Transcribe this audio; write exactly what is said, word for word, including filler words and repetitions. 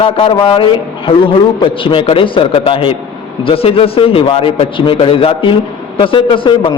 वारे हळूहळू पश्चिमेकडे सरकत आहेत. जसे जसे हे वारे पश्चिमेकडे जातील, तसे तसे बंगाल.